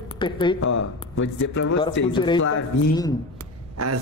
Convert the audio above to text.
Perfeito. Ó, vou dizer pra vocês, o Flavinho, às